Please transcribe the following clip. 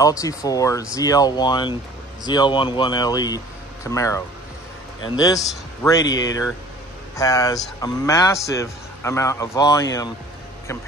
LT4 ZL1 ZL1 1LE Camaro. And this radiator has a massive amount of volume compared.